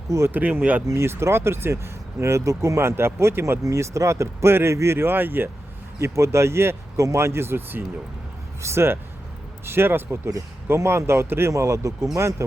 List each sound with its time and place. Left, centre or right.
0.3 s speech: right
0.9 s speech: right
3.6 s speech: right
6.0 s speech: right
6.9 s speech: right
11.5 s speech: right